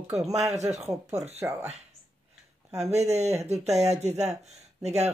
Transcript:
که مغزش خوب پر شوه. فهمیده دوستای عزیزم؟ دیگه.